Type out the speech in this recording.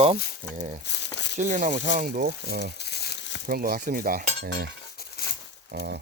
예, 실내나무 상황도 그런 것 같습니다. 예.